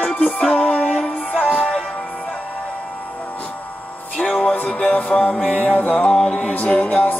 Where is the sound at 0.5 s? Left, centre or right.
Left.